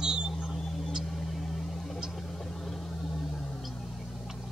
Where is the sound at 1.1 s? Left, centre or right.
Centre.